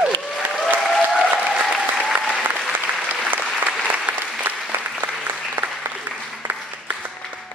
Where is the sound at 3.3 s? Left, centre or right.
Right.